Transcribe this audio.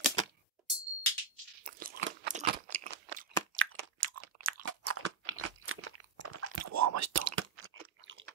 와, 맛있다.